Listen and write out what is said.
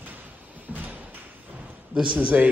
This is a